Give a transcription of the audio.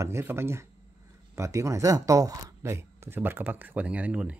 Hết các bác nhé. Và tiếng con này rất là to. Đây, tôi sẽ bật các bác có thể nghe thấy luôn này.